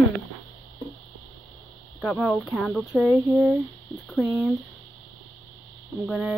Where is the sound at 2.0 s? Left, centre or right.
Centre.